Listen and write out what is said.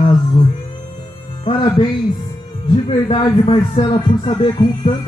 Parabéns, de verdade, Marcela, por saber com tanta